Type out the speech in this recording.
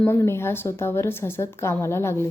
मग नेहा स्वतःवरच हसत कामाला लागली.